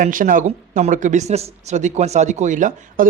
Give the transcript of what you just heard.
ടെൻഷനാകും, നമ്മൾക്ക് ബിസിനസ് ശ്രദ്ധിക്കുവാൻ സാധിക്കുകയില്ല.